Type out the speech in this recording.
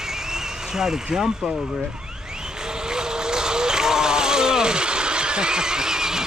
Try to jump over it. Oh.